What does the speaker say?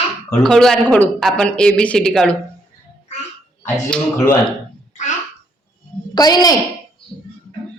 खडू. खडू आण खडू, आपण ABCD काढू. आजी जवळून खडू आण. काही नाही.